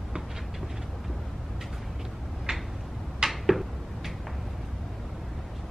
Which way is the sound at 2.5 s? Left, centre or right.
Right.